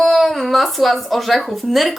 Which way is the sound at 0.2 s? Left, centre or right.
Centre.